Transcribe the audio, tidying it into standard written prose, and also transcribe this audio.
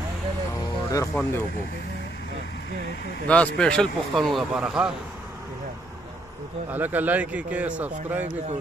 او ډېر خوند یې وکړو. دا سپیشل پښتنو لپاره ښه. هلکه لایک یې کړئ، سبسکرایب یې کړئ.